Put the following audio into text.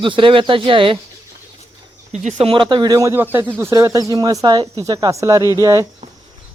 दुसऱ्या वेताची आहे. ही जी समोर आता व्हिडिओमध्ये बघताय ती दुसऱ्या वेताची म्हैस आहे. तिच्या कासला रेडी आहे.